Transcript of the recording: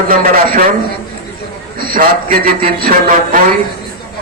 নম্বর আসন 7 কেজি 390।